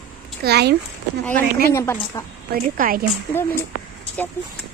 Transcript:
കാര്യം. ഞാൻ പറഞ്ഞേക്കാം. ഒരു കാര്യം.